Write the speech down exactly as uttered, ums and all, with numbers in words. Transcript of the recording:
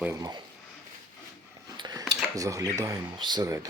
Певно. Заглядаємо всередину.